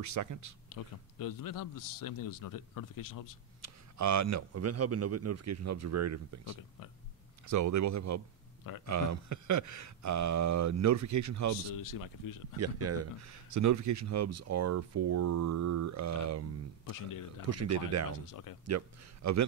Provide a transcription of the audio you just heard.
2nd. Okay. Is Event Hub the same thing as notification hubs? No. Event Hub and notification hubs are very different things. Okay. All right. So they both have hub. All right. Notification hubs. So you see my confusion. Yeah. So notification hubs are for pushing data down. Pushing data down. Okay. Yep. Event